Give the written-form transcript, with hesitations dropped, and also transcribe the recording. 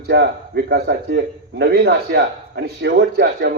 विकासाची एक नवीन आशा आणि शेवटची आशा.